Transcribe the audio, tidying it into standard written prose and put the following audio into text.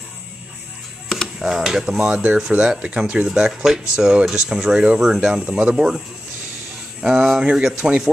I got the mod there for that to come through the back plate, so it just comes right over and down to the motherboard. Here we got 24.